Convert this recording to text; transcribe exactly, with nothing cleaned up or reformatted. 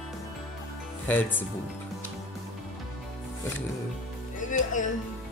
Pelzebub. Äh.